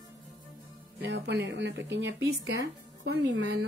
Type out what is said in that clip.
Le voy a poner una pequeña pizca con mi mano.